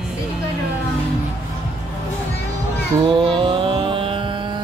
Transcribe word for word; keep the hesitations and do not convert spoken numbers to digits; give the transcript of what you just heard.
Dia juga dong. Wah.